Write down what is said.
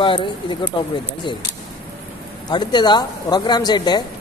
இதுக்கு டாப் வைத்தால் சரி. அடுத்ததாக ப்ரோக்ராம் செட்டை.